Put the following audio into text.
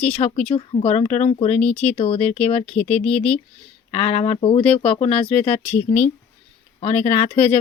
সব কিছু গরম টরম করে নিয়েছি, তো ওদেরকে এবার খেতে দিয়ে দিই। আর আমার প্রভুদেব কখন আসবে তার ঠিক নেই, অনেক রাত হয়ে যাবে।